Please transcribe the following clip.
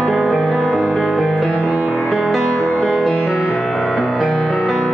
(no speech)